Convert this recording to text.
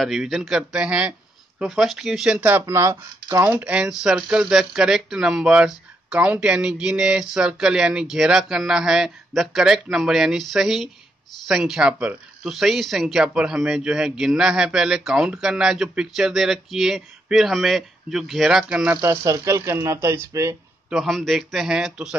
Revision करते हैं। तो फर्स्ट क्वेश्चन था अपना count and circle the correct numbers. Count यानी गिने, सर्कल यानी घेरा करना है, the correct number यानी सही संख्या पर। तो सही संख्या पर हमें जो है गिनना है, पहले काउंट करना है जो पिक्चर दे रखी है, फिर हमें जो घेरा करना था, सर्कल करना था इस पे। तो हम देखते हैं, तो।